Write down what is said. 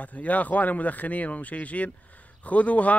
يا اخوان المدخنين والمشيشين، خذوا.